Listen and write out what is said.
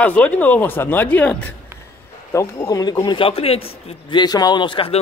Vazou de novo, moçada, não adianta. Então, comunicar o cliente, chamar o nosso cartão.